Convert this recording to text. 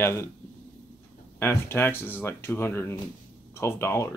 Yeah, after taxes is like $212.